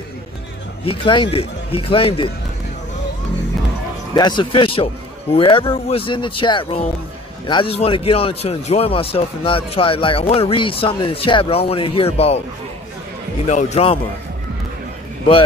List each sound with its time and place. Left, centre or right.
0.8 s a man's voice: centre
4.1 s a man's voice: centre
13.5 s a man's voice: left